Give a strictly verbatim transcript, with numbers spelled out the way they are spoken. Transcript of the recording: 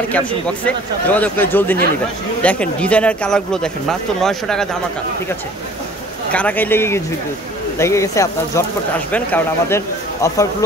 Caption বক্সে যোগাযোগ করে জলদি নিয়ে নেবেন। দেখেন ডিজাইনার কালারগুলো দেখেন, মাত্র নয়শো টাকা ধামাকা, ঠিক আছে? কারাকারি লেগে গেছে লেগে গেছে আপনার ঝটপট আসবেন, কারণ আমাদের অফারগুলো।